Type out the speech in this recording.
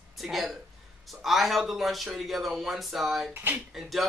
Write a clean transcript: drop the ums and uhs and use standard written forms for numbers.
together. So I held the lunch tray together on one side, and Doug.